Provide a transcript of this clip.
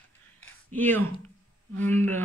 Io andrò.